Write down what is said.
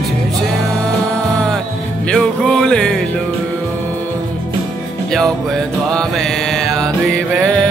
ချင်းမျိုးခုလေးလို ပြောက်ွယ်သွားမယ်အတွေပဲ။